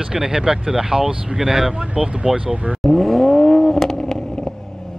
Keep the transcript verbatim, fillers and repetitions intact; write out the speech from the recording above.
Just gonna head back to the house. We're gonna have both the boys over.